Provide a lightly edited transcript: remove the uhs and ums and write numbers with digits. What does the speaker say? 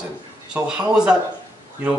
So how is that, you know,